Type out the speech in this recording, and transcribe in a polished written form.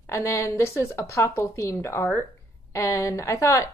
And then this is a Popple themed art. And I thought